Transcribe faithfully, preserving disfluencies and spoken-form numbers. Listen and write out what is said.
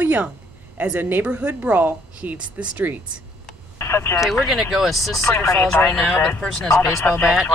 Young as a neighborhood brawl heats the streets. Okay, we're gonna go assist Cedar Falls right now, but the person has a baseball bat.